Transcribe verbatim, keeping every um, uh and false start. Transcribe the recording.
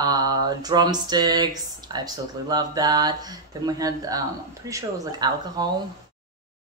Uh, drumsticks. I absolutely love that. Then we had, um, I'm pretty sure it was like alcohol.